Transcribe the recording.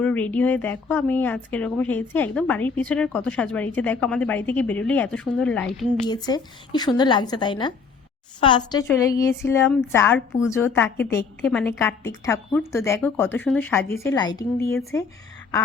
Ready হয়ে দেখো আমি আজকে এরকম সেজেছি, একদম বাড়ির পিছনের কত সাজ বাড়িয়েছে। দেখো আমাদের বাড়ি থেকে বেরোলেই এত সুন্দর লাইটিং দিয়েছে, কি সুন্দর লাগছে তাই না? ফার্স্টে চলে গিয়েছিলাম যার পুজো তাকে দেখতে, মানে কার্তিক ঠাকুর। তো দেখো কত সুন্দর সাজিয়েছে, লাইটিং দিয়েছে।